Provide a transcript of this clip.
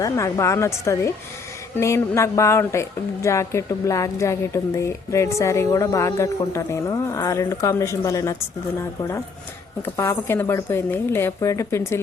నాకు బాగా నచ్చుతుంది. నాకు బాగుంటాయి. Jacket, black jacket ఉంది, రెడ్ శారీ కూడా బాగా కట్టుకుంటాను నేను. ఆ రెండు కాంబినేషన్ భలే నచ్చుతుంది నాకు కూడా. ఇంకా పాప కింద పడిపోయింది, లేకపోతే పెన్సిల్.